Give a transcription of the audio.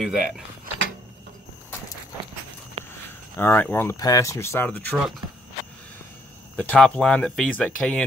Do that. All right, we're on the passenger side of the truck. The top line that feeds that KN.